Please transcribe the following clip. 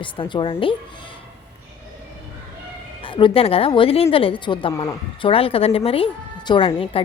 చూపిస్తాను చూడండి. రుద్దాను కదా, వదిలిందో లేదో చూద్దాం మనం. చూడాలి కదండి మరి. చూడండి.